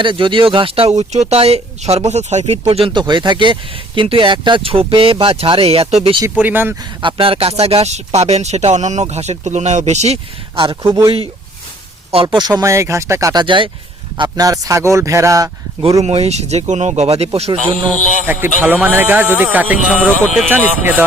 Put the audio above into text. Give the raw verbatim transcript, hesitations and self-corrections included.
যদিও ঘাসটা উচ্চতায় সর্বোচ্চ ছয় ফিট পর্যন্ত হয়ে থাকে, কিন্তু একটা ছোপে বা ঝাড়ে এত বেশি পরিমাণ আপনার কাঁচা ঘাস পাবেন সেটা অন্যান্য ঘাসের তুলনায়ও বেশি। আর খুবই অল্প সময়ে ঘাসটা কাটা যায়। আপনার ছাগল, ভেড়া, গরু, মহিষ যে কোনো গবাদি পশুর জন্য একটি ভালো মানের ঘাস। যদি কাটিং সংগ্রহ করতে চান, স্ক্রিনে দেওয়া।